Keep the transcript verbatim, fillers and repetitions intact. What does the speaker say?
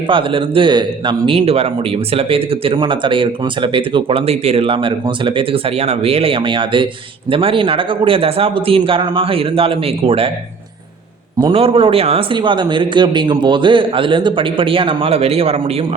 அதிலிருந்து நாம் மீண்டு வர முடியும். சில பேத்துக்கு திருமண தடை இருக்கும், சில பேத்துக்கு குழந்தை பேர் இல்லாமல் இருக்கும், சில பேத்துக்கு சரியான வேலை அமையாது. இந்த மாதிரி நடக்கக்கூடிய தசாபுத்தியின் காரணமாக இருந்தாலுமே கூட முன்னோர்களுடைய ஆசீர்வாதம் இருக்குது அப்படிங்கும்போது அதுலேருந்து படிப்படியாக நம்மளால் வெளியே வர முடியும்.